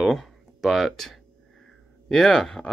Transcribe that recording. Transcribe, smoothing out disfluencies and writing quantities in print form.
But yeah,